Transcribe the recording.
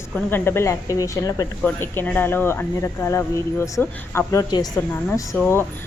చేసుకొని గంట బెల్ యాక్టివేషన్లో పెట్టుకోండి. కెనడాలో అన్ని రకాల వీడియోస్ అప్లోడ్ చేస్తున్నాను. సో.